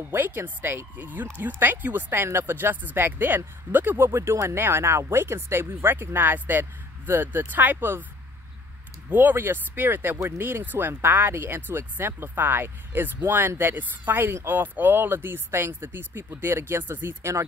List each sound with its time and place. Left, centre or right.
0.1 s speech: right
9.1 s speech: right
10.4 s speech: right